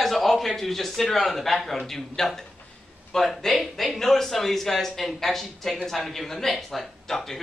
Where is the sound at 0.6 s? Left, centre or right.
Centre.